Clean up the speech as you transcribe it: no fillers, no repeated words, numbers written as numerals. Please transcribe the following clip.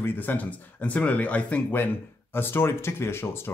Read the sentence. And similarly, I think when a story, particularly a short story,